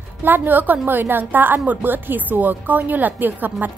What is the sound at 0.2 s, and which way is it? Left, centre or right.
Speech, right.